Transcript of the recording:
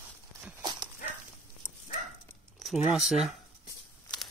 Frumoasă.